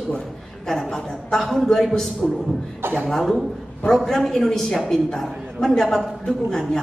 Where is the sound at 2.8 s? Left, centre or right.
Right.